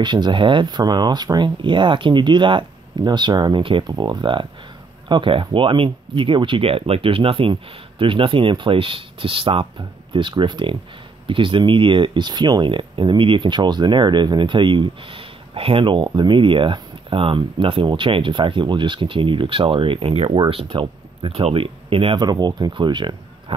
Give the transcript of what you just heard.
Ahead for my offspring? Yeah, can you do that? No, sir, I'm incapable of that. Okay, well, I mean, you get what you get. Like, there's nothing in place to stop this grifting because the media is fueling it, and the media controls the narrative, and until you handle the media, nothing will change. In fact, it will just continue to accelerate and get worse until the inevitable conclusion.